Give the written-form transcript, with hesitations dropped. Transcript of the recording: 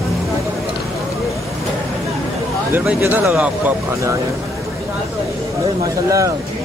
इधर भाई कैसा लगा आपको, आप खाने आए हैं? भाई माशाल्लाह।